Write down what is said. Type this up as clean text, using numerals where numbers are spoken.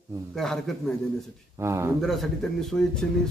काही हरकत नाही देण्यासाठी. मंदिरासाठी त्यांनी स्वइच्छेने.